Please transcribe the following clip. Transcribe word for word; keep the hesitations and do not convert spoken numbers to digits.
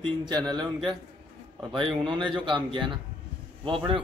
तीन चैनल है उनके, और भाई उन्होंने जो काम किया ना वो अपने।